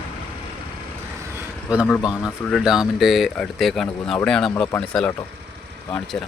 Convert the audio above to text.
അപ്പോൾ നമ്മൾ ബാണാസുര ഡാമിന്റെ അടുത്തേക്കാണ് പോകുന്നത്. അവിടെയാണ് നമ്മളെ പണിസ്ഥലം കേട്ടോ, കാണിച്ചു തരാം.